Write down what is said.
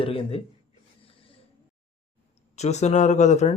జరిగింది. చూస్తున్నారు కదా ఫ్రెండ్స్.